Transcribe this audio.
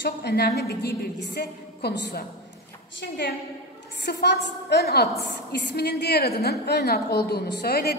Çok önemli bir dil bilgisi konusu. Şimdi sıfat ön ad, isminin diğer adının ön ad olduğunu söyledik.